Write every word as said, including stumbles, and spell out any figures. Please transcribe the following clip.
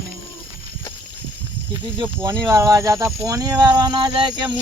કીધું જો પોની વારવા જતા પોની વારવા ના જાય કે.